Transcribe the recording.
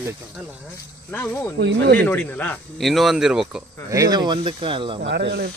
ಅಲ್ಲ, ನಾವು ಮೊನ್ನೆ ನೋಡಿನಲ್ಲ. ಇನ್ನೂ ಒಂದಿರ್ಬೇಕು. ಒಂದಕ್ಕೆ ಅಲ್ಲ.